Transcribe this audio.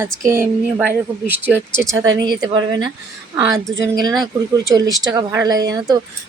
আজকে এমনি বাইরে খুব বৃষ্টি হচ্ছে, ছাতা নিয়ে যেতে পারবে না। আর দুজন গেলে না 20 20 40 টাকা ভাড়া লাগে জানো তো।